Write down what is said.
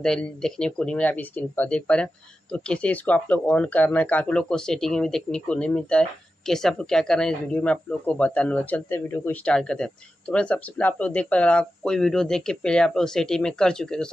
देखने को नहीं मिला, आप स्क्रीन पर देख पा रहे हैं। तो कैसे इसको आप लोग ऑन करना है, काफ़ी लोग को सेटिंग में भी देखने को नहीं मिलता है। कैसे आपको क्या करना है इस वीडियो में आप लोग को बताने वाला। चलते हैं वीडियो को स्टार्ट करते हैं। तो फ्रेंड्स सबसे पहले आप लोग देख पा रहे हैं, आप कोई वीडियो देख के पहले आप लोग सेटिंग में कर चुके हैं तो।